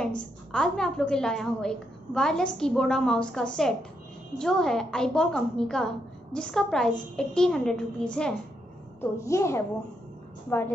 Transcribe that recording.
Friends, आज मैं आप लोग के लाया हूँ एक वायरलेस कीबोर्ड और माउस का सेट जो है आईबॉल कंपनी का, जिसका प्राइस 1800 रुपीज़ है। तो ये है वो वायरलेस।